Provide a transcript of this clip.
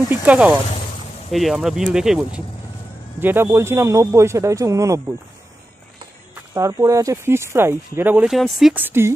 টিক্কা কাবাব, এই যে আমরা বিল দেখেই বলছি, যেটা বলছিলাম 90 সেটা হচ্ছে 89। তারপরে আছে ফিশ ফ্রাই, যেটা বলেছিলাম 60।